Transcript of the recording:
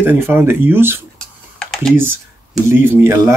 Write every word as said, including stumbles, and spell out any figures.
And you found it useful, please leave me a like.